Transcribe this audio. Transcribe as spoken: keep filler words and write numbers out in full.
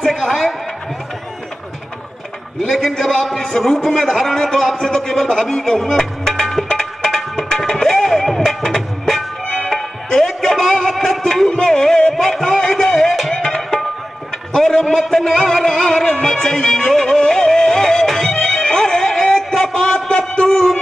से कहा है, लेकिन जब आप इस रूप में धारण है तो आपसे तो केवल भाभी ही कहूंगा। एक बात तू मोए बताए दे और मत नारार मचइयो। अरे एक बात तू।